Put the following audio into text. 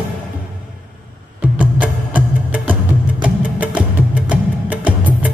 (no speech)